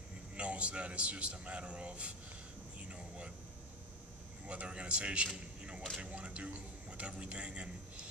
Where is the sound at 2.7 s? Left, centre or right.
Right.